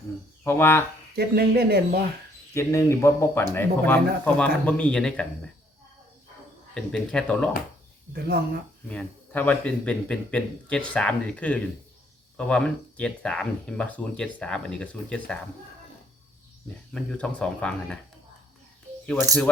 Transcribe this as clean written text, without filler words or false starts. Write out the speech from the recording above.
เพราะว่า 71ได้เน้นบ่ 71นี่บ่ปานใด บ่ เพราะว่า ปานใดเนาะ เพราะว่ามันบ่มีอยู่ในกันนะเป็นแค่ตัวรอง ตัวรองเนาะ แม่นถ้าว่าเป็น73นี่คืออยู่ เพราะว่ามัน73นี่เห็นบ่073อันนี้ก็073เนี่ยมันอยู่ทั้งสองฝั่งอะนะที่ว่าถือว่า